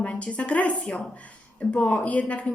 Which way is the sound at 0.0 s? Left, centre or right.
Centre.